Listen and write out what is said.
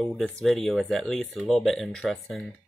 This video is at least a little bit interesting.